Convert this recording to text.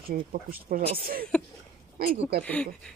Что-нибудь покушать, пожалуйста. Маленькую капельку.